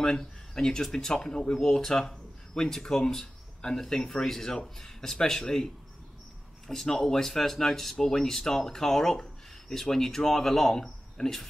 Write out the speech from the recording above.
And you've just been topping it up with water. Winter comes and the thing freezes up. Especially, it's not always first noticeable when you start the car up. It's when you drive along and it's